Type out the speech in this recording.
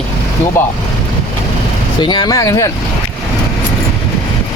ดูเบาะ สวยงามมากเพื่อน